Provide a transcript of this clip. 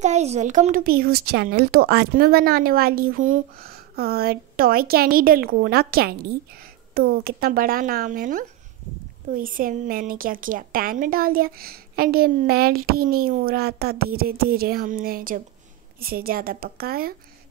Guys, welcome to Pihu's channel. तो आज मैं बनाने वाली हूँ toy candy dalgona candy. तो कितना बड़ा नाम है ना। तो इसे मैंने क्या किया, पैन में डाल दिया एंड ये मेल्ट ही नहीं हो रहा था। धीरे धीरे हमने जब इसे ज़्यादा पकाया।